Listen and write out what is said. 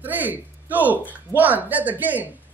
3, 2, 1, let the game.